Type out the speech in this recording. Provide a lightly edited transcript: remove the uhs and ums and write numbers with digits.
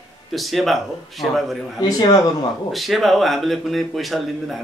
त्यो सेवा हो, सेवा गऱ्यौँ हामीले। सेवा गर्नुभएको सेवा हो, हामीले कुनै पैसा लिँदैन।